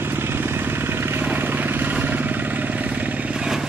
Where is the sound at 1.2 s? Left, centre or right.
Right.